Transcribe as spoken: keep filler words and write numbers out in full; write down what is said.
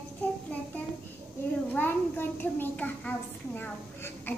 Little, little, you're one going to make a house now. A